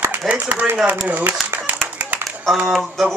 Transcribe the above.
Hate to bring that news. The